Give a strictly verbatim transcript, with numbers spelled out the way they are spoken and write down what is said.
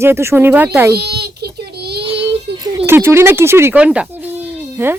যেহেতু শনিবার তাই। খিচুড়ি খিচুড়ি না খিচুড়ি কোনটা? হ্যাঁ।